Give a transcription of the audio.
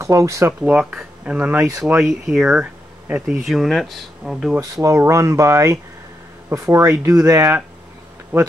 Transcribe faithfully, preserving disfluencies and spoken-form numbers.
Close-up look and the nice light here at these units. I'll do a slow run by. Before I do that, let's